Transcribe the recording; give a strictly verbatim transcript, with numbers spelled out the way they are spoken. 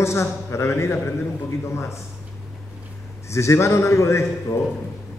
Cosas para venir a aprender un poquito más. Si se llevaron algo de esto,